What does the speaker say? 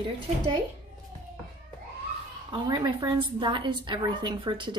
Later today. All right, my friends, that is everything for today.